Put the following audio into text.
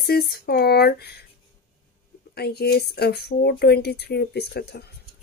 This is for I guess 423 rupees का था।